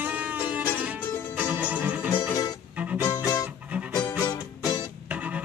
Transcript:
(no speech)